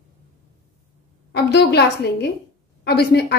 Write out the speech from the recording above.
अब 2 ग्लास लेंगे। अब इसमें